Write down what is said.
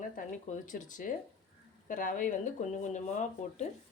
தண்ணி கொதிச்சிருச்சு. இப்போ ரவை வந்து கொஞ்சம் கொஞ்சமாக போட்டு.